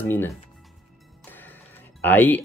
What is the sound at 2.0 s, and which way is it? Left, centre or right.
Speech, centre.